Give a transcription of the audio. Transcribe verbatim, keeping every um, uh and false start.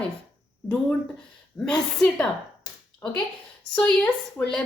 Don't mess it up, okay? So yes, ಒಳ್ಳೆ.